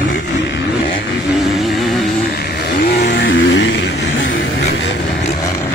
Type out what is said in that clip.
(no speech)